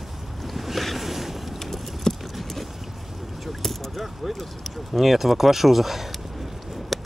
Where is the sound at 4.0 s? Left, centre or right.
Centre.